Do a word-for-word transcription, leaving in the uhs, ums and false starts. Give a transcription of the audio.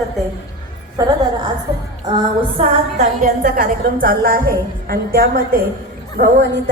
करते. खरं तर आज खूप अ, उत्साहात दांडियांचा कार्यक्रम चालला आहे आणि त्यामध्ये भाऊ आणि.